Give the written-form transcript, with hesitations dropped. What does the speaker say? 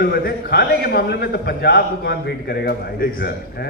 हुए थे। खाने के मामले में तो पंजाब को कौन बीट करेगा भाई। एग्जैक्टली।